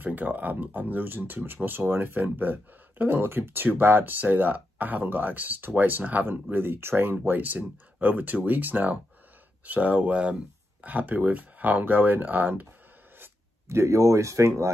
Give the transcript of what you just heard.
Think I'm losing too much muscle or anything, but I don't think I'm looking too bad to say that I haven't got access to weights and I haven't really trained weights in over 2 weeks now. So happy with how I'm going, and you always think